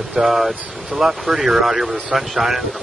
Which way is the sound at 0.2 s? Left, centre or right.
Centre.